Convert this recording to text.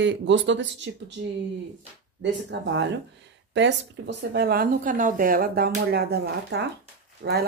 Gostou desse tipo desse trabalho, peço que você vai lá no canal dela, dá uma olhada lá, tá? Lá ela